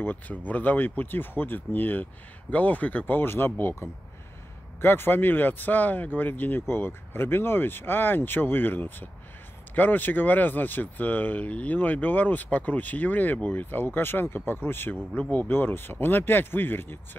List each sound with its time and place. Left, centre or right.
0.0 s speech: left